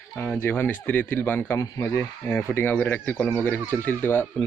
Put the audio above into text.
जेव्हा मिस्त्री येतील, बांधकाम म्हणजे फुटिंगा वगैरे टाकतील, कॉलम वगैरे उचलतील, तेव्हा पुन्हा.